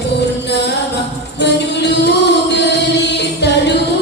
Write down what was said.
Purnama menyuluh gelita.